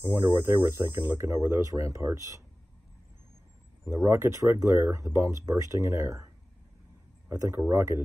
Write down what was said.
I wonder what they were thinking looking over those ramparts. And the rocket's red glare, the bombs bursting in air. I think a rocket